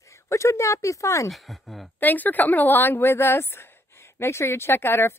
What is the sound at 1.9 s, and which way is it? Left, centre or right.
Speech, left.